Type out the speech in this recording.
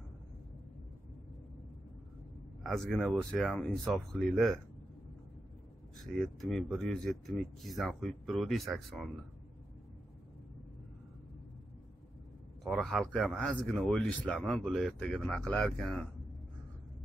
Ozgina bo'lsa ham insof qilinglar. O'sha 7100, 7200 dan quyib turuvdik 80ni. Qora xalqi ham ozgina o'ylaysizlarmi, bular ertaga nima qilarkan?